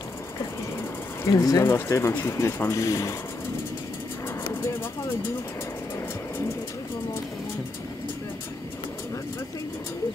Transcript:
Ik heb geen zin. Niet dat Stefan schieten is van binnen. Oké, wat gaan we doen? Wat vind je?